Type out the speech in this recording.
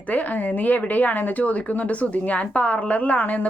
നീ എവിടെയാണെന്ന് ചോദിക്കുന്നുണ്ട് സുധി. ഞാൻ പാർലറിലാണ് എന്ന്.